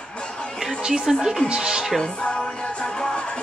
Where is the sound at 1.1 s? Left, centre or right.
Centre.